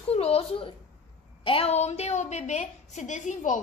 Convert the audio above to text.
Musculoso é onde o bebê se desenvolve.